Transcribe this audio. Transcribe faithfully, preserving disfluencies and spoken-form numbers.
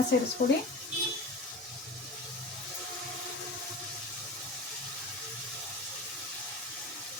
ಸೇರಿಸ್ಕೊಳ್ಳಿ.